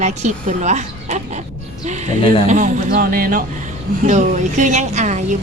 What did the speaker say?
ละคลิปเพิ่นว่า เป็นได้ น้องเพิ่นเว้าแน่เนาะ โดยคือยังอายอยู่.